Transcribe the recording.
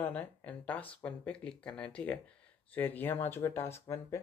आना है and task 1 पे क्लिक करना है, ठीक है। सो यार ये हम आ चुके हैं टास्क 1 पे।